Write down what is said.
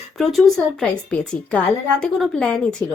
প্রচুর সারপ্রাইজ পেয়েছি। কাল রাতে কোনো প্ল্যানই ছিল।